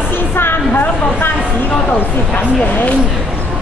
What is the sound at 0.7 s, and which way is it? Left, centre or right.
Speech, left.